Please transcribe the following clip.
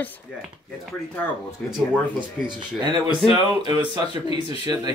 Yeah, it's pretty terrible. It's a worthless piece of shit. And it was such a piece of shit that.